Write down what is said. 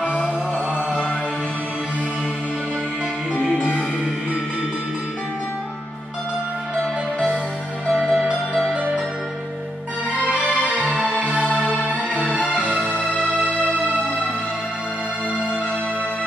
い。